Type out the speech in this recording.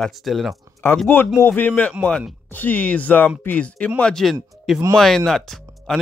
Still, you know. A good movie make, man. Cheese and peas. Imagine if Minot and